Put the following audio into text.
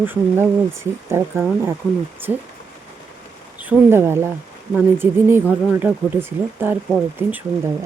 সন্ধ্যা বলছি তার কারণ এখন হচ্ছে সন্ধ্যাবেলা, মানে যেদিন এই ঘটনাটা ঘটেছিল তার পরের দিন সন্ধ্যাবেলা।